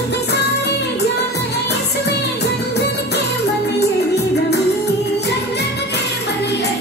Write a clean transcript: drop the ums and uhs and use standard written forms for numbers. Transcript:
सारे ज्ञान है इसमें, जन जन के मन यही रमी। जन जन के मन।